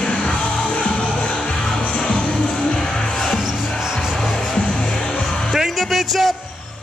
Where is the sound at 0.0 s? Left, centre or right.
Left.